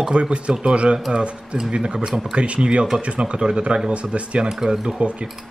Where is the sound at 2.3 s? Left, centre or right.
Right.